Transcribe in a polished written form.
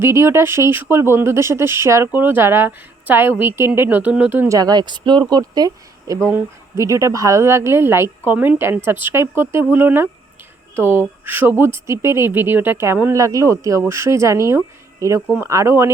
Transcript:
ভিডিওটা সেই সকল বন্ধুদের সাথে শেয়ার করো যারা চায় উইকেন্ডে নতুন নতুন জায়গা এক্সপ্লোর করতে। এবং ভিডিওটা ভালো লাগলে like, comment and subscribe করতে ভুলো না। তো সবুজ দ্বীপের এই ভিডিওটা কেমন লাগলো অতি অবশ্যই জানিও। এরকম আরও অনেক।